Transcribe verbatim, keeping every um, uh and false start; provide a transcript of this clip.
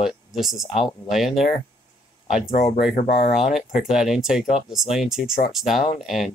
But this is out and laying there. I'd throw a breaker bar on it, pick that intake up that's laying two trucks down, and